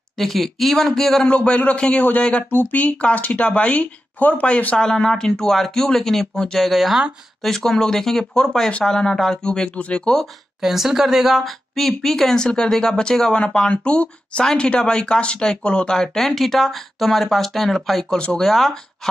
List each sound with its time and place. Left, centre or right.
0.2 s speech: centre
1.2 s a woman's voice: centre
2.5 s speech: left
4.7 s a woman's voice: centre
7.5 s a woman's voice: centre
10.6 s a woman's voice: centre
18.1 s a woman's voice: centre
18.4 s speech: centre